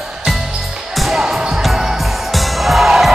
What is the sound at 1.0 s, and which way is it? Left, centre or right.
Music, centre.